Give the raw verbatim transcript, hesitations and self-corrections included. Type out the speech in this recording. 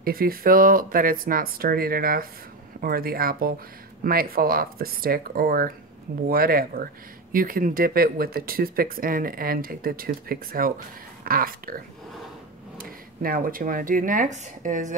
If you feel that it's not sturdy enough or the apple might fall off the stick or whatever, you can dip it with the toothpicks in and take the toothpicks out after. Now what you wanna do next is